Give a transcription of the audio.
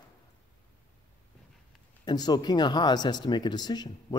And so King Ahaz has to make a decision. What